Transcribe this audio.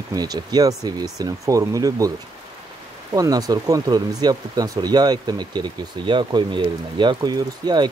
Çıkmayacak. Yağ seviyesinin formülü budur. Ondan sonra kontrolümüzü yaptıktan sonra yağ eklemek gerekiyorsa yağ koyma yerine yağ koyuyoruz. Yağ